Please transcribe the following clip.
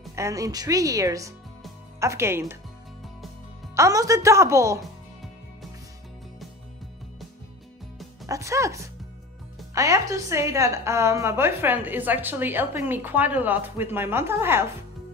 And in 3 years, I've gained almost a double. That sucks. I have to say that my boyfriend is actually helping me quite a lot with my mental health.